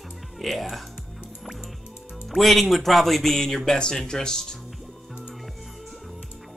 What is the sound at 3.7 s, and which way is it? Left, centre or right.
Speech, left.